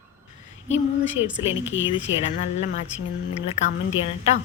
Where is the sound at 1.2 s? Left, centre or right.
Centre.